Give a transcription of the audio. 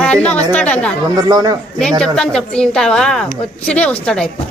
అన్న వస్తాడన్న. తొందరలోనే. నేను చెప్తాను, చెప్తా వింటావా? వచ్చినే వస్తాడు అయిపో.